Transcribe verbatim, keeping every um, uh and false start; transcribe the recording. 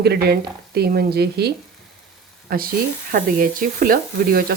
Ingredient ती म्हणजे ही अशी हादग्याची फुलं. व्हिडिओच्या.